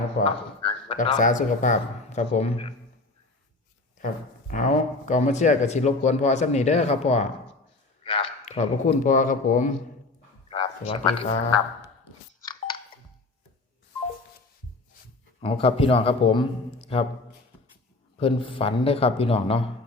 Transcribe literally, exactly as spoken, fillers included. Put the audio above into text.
ครับพ่อ รักษาสุขภาพครับผม ครับ เอาก็มาเชียร์กับชิรบกวนพ่อสักนิดเด้อครับพ่อ ครับ ขอบพระคุณพ่อครับผม ครับ สวัสดีครับ เอาครับพี่น้องครับผมครับ เพิ่นฝันได้อครับพี่น้องเนาะ